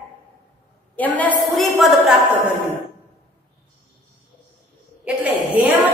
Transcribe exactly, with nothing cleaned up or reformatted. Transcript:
એમને સૂરીપદ પ્રાપ્ત કર્યું. એટલે હેમ.